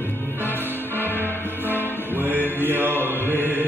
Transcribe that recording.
With your lips.